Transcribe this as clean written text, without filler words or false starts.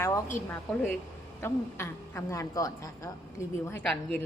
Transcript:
Walk in มาก็เลยต้องทำงานก่อนค่ะ ก็รีวิวให้ตอนเย็น。